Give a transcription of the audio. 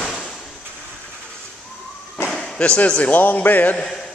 This is the long bed.